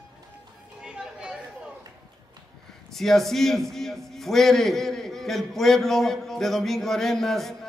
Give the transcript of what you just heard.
Si así fuere, que el pueblo de Domingo Arenas.